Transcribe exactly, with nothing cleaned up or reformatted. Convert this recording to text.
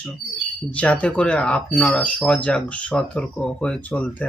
যাতে করে আপনারা সজাগ সতর্ক হয়ে চলতে।